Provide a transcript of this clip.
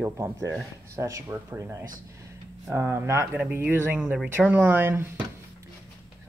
Fuel pump there, so that should work pretty nice. I'm not going to be using the return line.